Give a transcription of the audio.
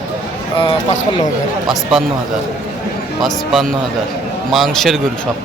55,000। 55,000, 55,000। মাংসের গরু সব।